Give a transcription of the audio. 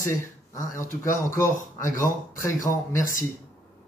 Hein, et en tout cas, encore un grand, très grand merci.